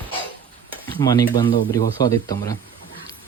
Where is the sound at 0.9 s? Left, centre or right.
Centre.